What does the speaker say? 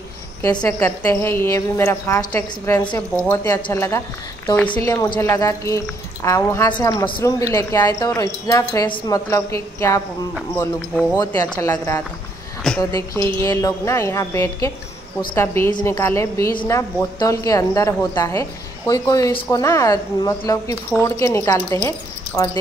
कैसे करते हैं, ये भी मेरा फर्स्ट एक्सपीरियंस है, बहुत ही अच्छा लगा। तो इसीलिए मुझे लगा कि वहाँ से हम मशरूम भी लेके आए थे और इतना फ्रेश, मतलब कि क्या बोलूँ, बहुत ही अच्छा लग रहा था। तो देखिए ये लोग ना यहाँ बैठ के उसका बीज निकाले। बीज ना बोतल के अंदर होता है, कोई कोई इसको ना मतलब कि फोड़ के निकालते हैं। और।